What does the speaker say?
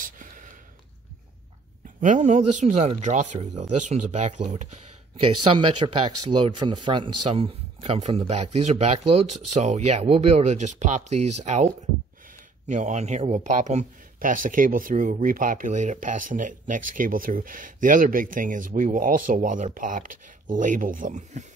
Well, no, this one's not a draw through, though. This one's a backload. Okay, some Metrapaks load from the front and some come from the back. These are backloads, so yeah, we'll be able to just pop these out, you know, on here. We'll pop them, pass the cable through, repopulate it, pass the next cable through. The other big thing is we will also, while they're popped, label them.